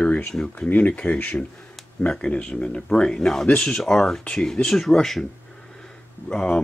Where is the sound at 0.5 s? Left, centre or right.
Left; by 4.2 s centre.